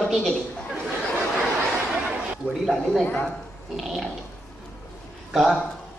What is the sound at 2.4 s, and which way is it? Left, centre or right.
Speech, left.